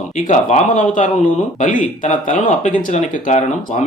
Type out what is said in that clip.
ఇక వామన అవతారంలోనూ బలి తన తలను అప్పగించడానికి కారణం స్వామి.